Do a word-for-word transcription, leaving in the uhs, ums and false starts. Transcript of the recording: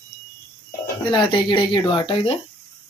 ഇതിനകത്തേക്ക് ഇടുക കേട്ടോ ഇത്.